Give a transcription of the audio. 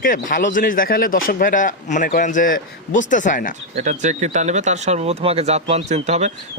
ভালো জিনিস দেখালে দর্শক ভাইরা মনে করেন যে বুঝতে চায় না। এটা যে ক্রেতা নেবে তার সর্বপ্রথম আগে জাতমান চিনতে হবে।